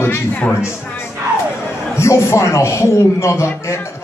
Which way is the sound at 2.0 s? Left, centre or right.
Left.